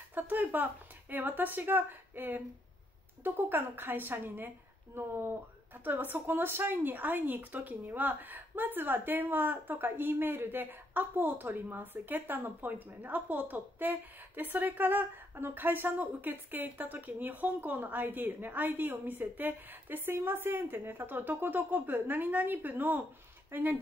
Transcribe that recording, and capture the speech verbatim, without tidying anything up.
例えば、えー、私が、えー、どこかの会社にね、の例えばそこの社員に会いに行く時には、まずは電話とか E メールでアポを取ります。Get an appointment ね。アポを取って、で、それからあの会社の受付へ行った時に、香港の ID でね、ID を見せて、で、すいませんってね、例えばどこどこ部、何々部の何々。